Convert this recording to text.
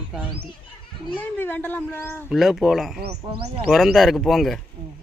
உள்ளே போகலாம், திறந்தா இருக்கு, போங்க.